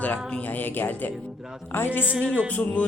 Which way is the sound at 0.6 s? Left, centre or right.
Left.